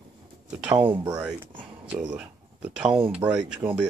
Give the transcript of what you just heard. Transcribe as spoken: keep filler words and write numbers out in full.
the tone break. So the, the tone break's gonna be